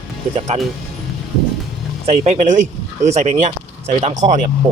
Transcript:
เกิดจากการ ใส่ไปเลยเออใส่ไปอย่างเงี้ยใส่ไปตามข้อเนี่ยโปะ